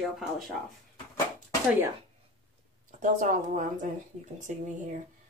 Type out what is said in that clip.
Gel polish off. So yeah, those are all the ones, and you can see me here.